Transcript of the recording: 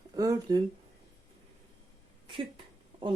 Ördüm. Küp.